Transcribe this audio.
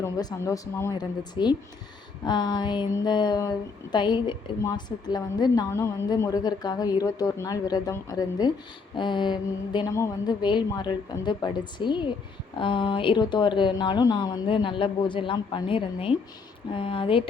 ரொம்ப சந்தோஷமாகவும் இருந்துச்சு. இந்த தை மாதத்துல வந்து நானும் வந்து முருகருக்காக 21 நாள் விரதம் இருந்து தினமும் வந்து வேல்மாறல் வந்து படித்து 21 நாளும் நான் வந்து நல்லா பூஜைலாம் பண்ணியிருந்தேன். அதே.